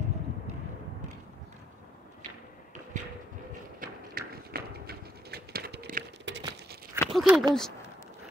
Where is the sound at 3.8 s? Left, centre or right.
Right.